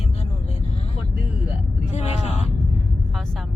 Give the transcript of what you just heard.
ริมถนนเลยนะ โคตรดื้ออะ ใช่ไหมคะ เขาสาม